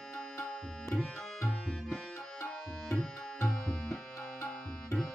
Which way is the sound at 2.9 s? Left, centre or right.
Centre.